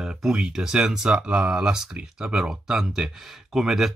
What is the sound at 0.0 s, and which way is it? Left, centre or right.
Speech, centre.